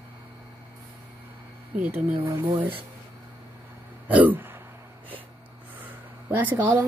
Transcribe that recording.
We get the middle, boys. Oh. Well, I took all of them.